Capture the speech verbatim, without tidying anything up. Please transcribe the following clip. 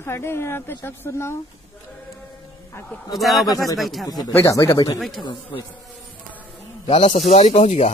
खड़े हैं यहाँ पे तब सुनाओ। बेचारा का बस बैठा। बैठा बैठा बैठा। जाला ससुरारी पहुंच गया।